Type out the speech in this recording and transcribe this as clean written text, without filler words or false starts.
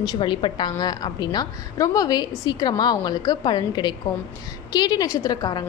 வழிபட்டாங்க அப்படின்னா ரொம்பவே சீக்கிரமாக அவங்களுக்கு பலன் கிடைக்கும். கேட்டை நட்சத்திரக்காரங்க.